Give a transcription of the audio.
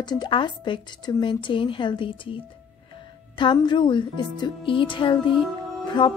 Aspect to maintain healthy teeth. Thumb rule is to eat healthy, proper.